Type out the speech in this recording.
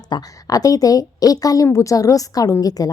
आता इथे एका लिंबूचा रस काढून घेतलेला.